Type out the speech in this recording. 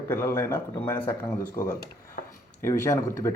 పిల్లలైనా కుటుంబమైనా సక్రమంగా చూసుకోగలరు. ఈ విషయాన్ని గుర్తుపెట్టుకోండి.